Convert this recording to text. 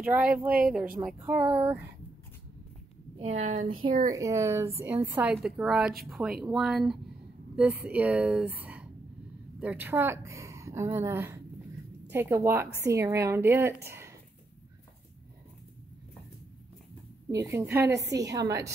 Driveway, there's my car. And here is inside the GaragePoint 1. This is their truck. I'm gonna take a walk-see around it. You can kind of see how much